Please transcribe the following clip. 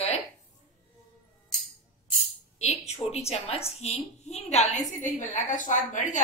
1 छोटी चम्मच हींग। हींग डालने से दही भल्ला का स्वाद बढ़ जाता।